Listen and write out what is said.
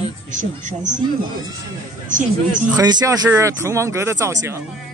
盛衰兴亡。现如今，很像是滕王阁的造型。